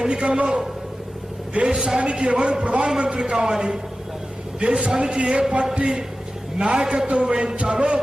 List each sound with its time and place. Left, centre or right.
0.1 s a man's voice: right
1.6 s a man's voice: right
3.3 s a man's voice: right
4.6 s a man's voice: right